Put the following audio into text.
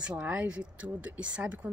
Live e tudo. E sabe quando